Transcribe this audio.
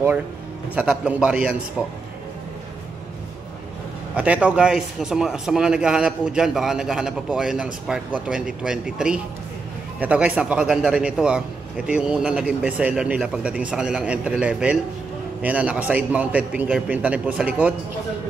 4 sa tatlong variants po. At ito guys, sa mga naghahanap po dyan, baka naghahanap pa po kayo ng Spark Go 2023. Ito guys, napakaganda rin ito ah. Ito yung unang naging bestseller nila pagdating sa kanilang entry level. Ayan na, naka side mounted fingerprint na rin po sa likod.